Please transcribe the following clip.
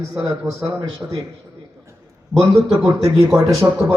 সালামের সাথে বন্ধুত্ব করতে গিয়ে কয়টা শর্ত?